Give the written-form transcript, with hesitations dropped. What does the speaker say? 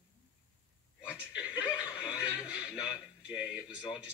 What? I'm not gay. It was all just.